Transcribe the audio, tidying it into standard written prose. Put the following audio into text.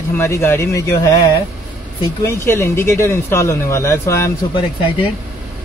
हमारी गाड़ी में जो है sequential indicator install होने वाला है, so I am super excited.